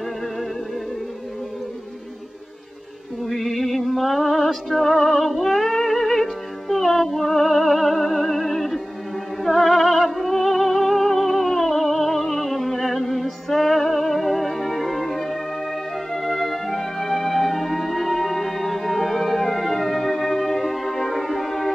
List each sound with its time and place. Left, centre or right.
3.3 s music: centre